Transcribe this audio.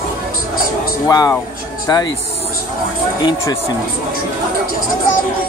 Wow, that is interesting.